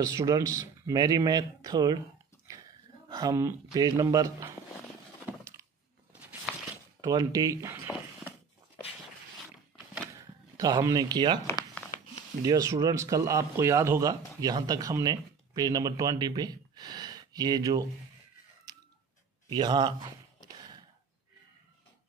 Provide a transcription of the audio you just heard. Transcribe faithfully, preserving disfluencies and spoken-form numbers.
Students, मेरी math third, हम page number twenty का हमने किया। डियर स्टूडेंट्स, कल आपको याद होगा यहाँ तक हमने page number twenty पे ये जो यहाँ।